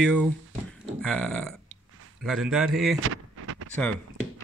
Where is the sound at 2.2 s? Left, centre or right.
Centre.